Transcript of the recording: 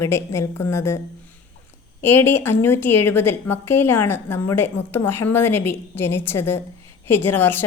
ഇവിടെ നിൽക്കുന്നത്. AD 570 മക്കയിലാണ് നമ്മുടെ മുത്തു മുഹമ്മദ് നബി ജനിച്ചത്. ഹിജ്റ വർഷം.